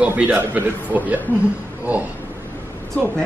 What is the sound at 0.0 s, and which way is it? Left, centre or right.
A man's voice, right.